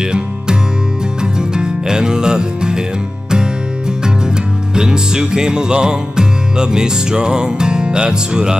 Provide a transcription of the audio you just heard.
Jim and loving him. Then Sue came along, loved me strong, that's what I.